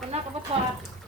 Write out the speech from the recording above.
มันน่าก็บ่ถอด.